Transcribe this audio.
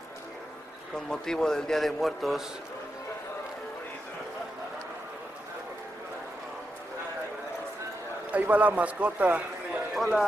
Con motivo del Día de Muertos. Ahí va la mascota. Hola.